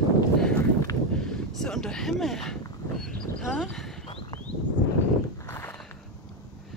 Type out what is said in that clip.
So, und der Himmel. Ha?